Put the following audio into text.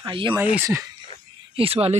आइए मैं इस वाले।